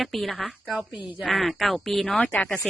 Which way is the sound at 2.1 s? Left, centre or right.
Left.